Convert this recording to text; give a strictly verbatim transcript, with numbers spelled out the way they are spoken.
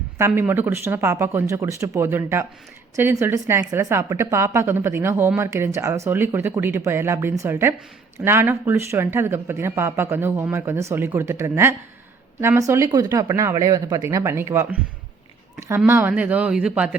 தம்பி மட்டும் குடிச்சிட்டு வந்தா பாப்பா கொஞ்சம் குடிச்சிட்டு போதுன்ட்டா. சரின்னு சொல்லிட்டு ஸ்நாக்ஸ் எல்லாம் சாப்பிட்டு பாப்பாவுக்கு வந்து பார்த்திங்கன்னா ஹோம்ஒர்க் இருந்துச்சு, அதை சொல்லி கொடுத்து கூட்டிகிட்டு போயிடலாம் அப்படின்னு சொல்லிட்டு நானும் குளிச்சுட்டு வந்துட்டு அதுக்கப்புறம் பார்த்திங்கன்னா பாப்பாவுக்கு வந்து ஹோம்ஒர்க் வந்து சொல்லி கொடுத்துட்டு இருந்தேன். நம்ம சொல்லி கொடுத்துட்டோம் அப்படின்னா அவளே வந்து பார்த்திங்கன்னா பண்ணிக்குவா. அம்மா வந்து ஏதோ இது பார்த்துட்டு.